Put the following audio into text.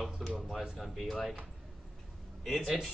No clue on what it's gonna be like. It's